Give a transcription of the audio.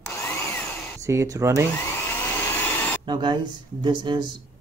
See, it's running. Now guys, this is